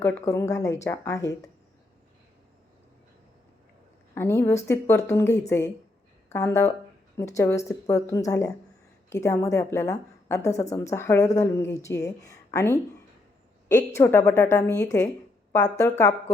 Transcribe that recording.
Cut करून घालायच्या आहेत आणि व्यवस्थित परतून घ्यायचं आहे. कांदा मिरच्या व्यवस्थित परतून झाल्या की त्यामध्ये आपल्याला अर्धासा चमचा हळद घालून घ्यायची आहे आणि एक छोटा बटाटा मी इथे पातळ काप.